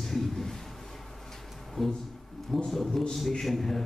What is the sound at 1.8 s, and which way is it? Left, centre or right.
A man's voice, centre.